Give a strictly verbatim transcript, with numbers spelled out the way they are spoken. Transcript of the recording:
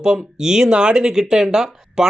ഒപ്പം ഈ നാടിന് കിട്ടേണ്ട.